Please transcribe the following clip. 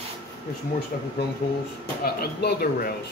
Here's some more stuff from Chrome Tools. I love their rails.